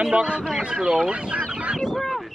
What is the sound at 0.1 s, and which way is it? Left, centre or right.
Speech, right.